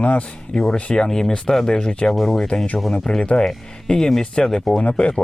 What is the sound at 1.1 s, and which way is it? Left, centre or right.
Speech, centre.